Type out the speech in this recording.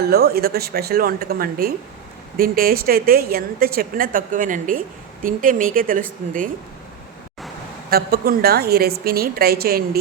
ఇదొక స్పెషల్ వంటకం అండి. దీని టేస్ట్ అయితే ఎంత చెప్పినా తక్కువేనండి, తింటే మీకే తెలుస్తుంది. తప్పకుండా ఈ రెసిపీని ట్రై చేయండి.